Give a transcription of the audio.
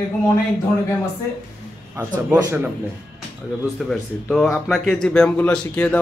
এরকম অনেক ধরনের ব্যায়াম আছে। আচ্ছা, বসেন আপনি। আচ্ছা, বুঝতে পারছি। তো আপনাকে যে ব্যায়ামগুলো শিখিয়ে দেওয়া